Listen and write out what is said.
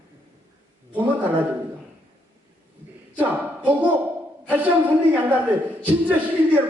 보면 달라집니다. 자, 보고 다시 한번 선생님이 안 달래. 진짜 10일.